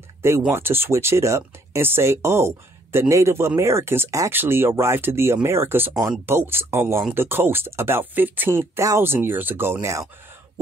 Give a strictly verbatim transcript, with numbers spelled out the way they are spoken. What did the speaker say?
They want to switch it up and say, oh, the Native Americans actually arrived to the Americas on boats along the coast about fifteen thousand years ago now.